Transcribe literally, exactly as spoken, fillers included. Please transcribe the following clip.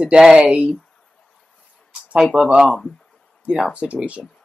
Today type of, um, you know, situation.